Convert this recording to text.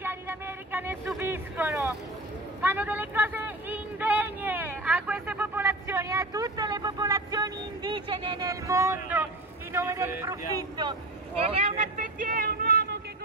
D'America ne subiscono, fanno delle cose indegne a queste popolazioni, a tutte le popolazioni indigene nel mondo, in nome del profitto. E Leonard Peltier è un uomo che